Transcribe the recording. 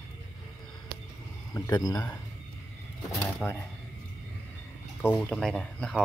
Mình trình nó. Coi nè. Cu trong đây nè, nó.